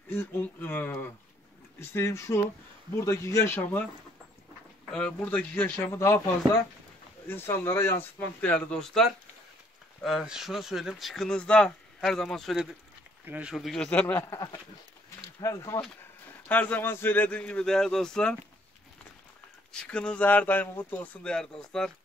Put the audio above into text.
İsteğim şu, buradaki yaşamı daha fazla insanlara yansıtmak değerli dostlar. Şunu söyleyeyim, çıkınızda her zaman söyledim. Güneş vurdu gözlerime. Her zaman söylediğim gibi değerli dostlar. Çıkınızda her daim umut olsun değerli dostlar.